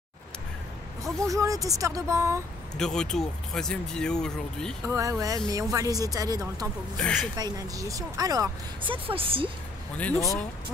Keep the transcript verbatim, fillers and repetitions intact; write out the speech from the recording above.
Rebonjour les testeurs de banc. De retour, troisième vidéo aujourd'hui. Ouais, ouais, mais on va les étaler dans le temps pour que vous ne fassiez pas une indigestion. Alors, cette fois-ci, On est dans...